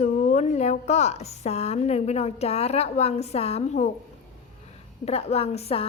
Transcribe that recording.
0 แล้วก็ 31 พี่น้องจ๋าระวัง 36 ระวัง